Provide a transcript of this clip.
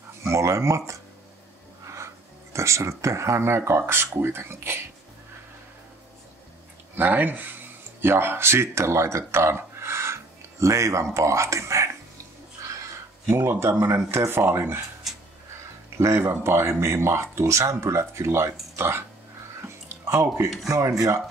Molemmat. Tässä nyt tehdään nämä kaksi kuitenkin. Näin. Ja sitten laitetaan leivän paahtimeen. Mulla on tämmönen Tefalin leivänpaahin, mihin mahtuu sämpylätkin laittaa. Auki noin ja